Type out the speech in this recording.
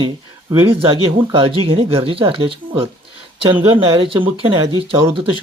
वेळीच जागे होऊन काळजी घेणे गरजेचे असल्याचे मत चंदगड न्यायालयाचे मुख्य न्यायाधीश चारुदत्त.